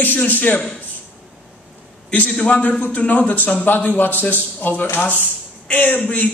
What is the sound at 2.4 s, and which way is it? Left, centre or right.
A man's voice, left.